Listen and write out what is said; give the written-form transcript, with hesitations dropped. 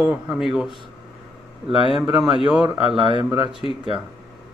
Amigos, la hembra mayor a la hembra chica.